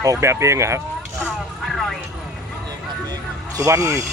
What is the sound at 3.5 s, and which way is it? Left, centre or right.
Speech, right.